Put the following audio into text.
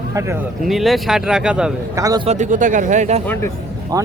60,000। নিলে 60 রাখা যাবে। কাগজপাতি কোথাকার ভাই এটা?